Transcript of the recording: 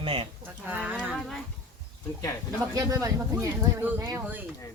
แม่ มันแก่ แล้วมาเก็บด้วยบัดนี้มาขยะเฮ้ยมาเห็นแล้ว เฮ้ย